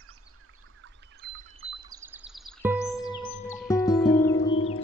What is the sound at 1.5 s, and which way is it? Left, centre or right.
Music, centre.